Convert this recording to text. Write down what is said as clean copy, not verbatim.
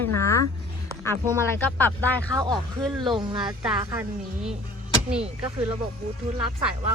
นะ พวงมาลัยก็ปรับได้เข้าออกขึ้นลงนะจ๊ะคันนี้ นี่ก็คือระบบบลูทูธรับสายว่าง